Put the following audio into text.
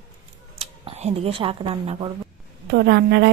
এদিকে শাক রান্না করব। তো রান্নার।